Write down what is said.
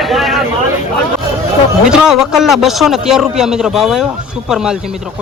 મિત્રો, વકલના 213 રૂપિયા મિત્રો ભાવ આવ્યો. સુપર માલ છે મિત્રો.